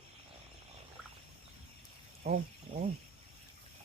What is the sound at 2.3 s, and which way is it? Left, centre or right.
Speech, right.